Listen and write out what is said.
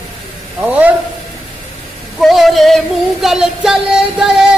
और गोरे मुगल चले गए।